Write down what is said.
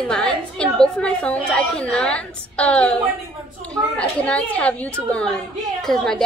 Mine in both of my phones, I cannot have YouTube on because my dad.